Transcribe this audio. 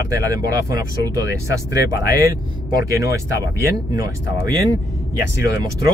Parte de la temporada fue un absoluto desastre para él, porque no estaba bien, no estaba bien, y así lo demostró.